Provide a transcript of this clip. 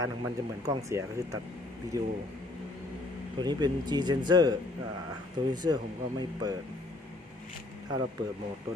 ของมันจะเหมือนกล้องเสียก็คือตัดวิดีโอ ตัวนี้เป็น G sensor ตัว sensor ผมก็ไม่เปิด ถ้าเราเปิดโหมดตัว